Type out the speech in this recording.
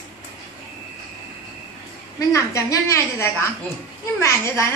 มันหนำจ๋ำแน่ๆ จะได้กะ นี่แม่นจะได้